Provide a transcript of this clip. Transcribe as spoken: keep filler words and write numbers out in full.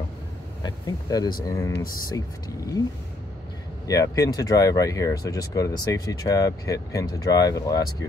I think that is in safety. Yeah, pin to drive right here. So just go to the safety tab, hit pin to drive. It'll ask you